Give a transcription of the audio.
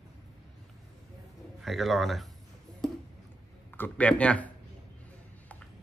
Hai cái loa này cực đẹp nha.